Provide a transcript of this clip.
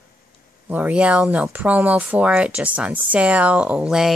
L'Oreal, no promo for it, just on sale. Olay,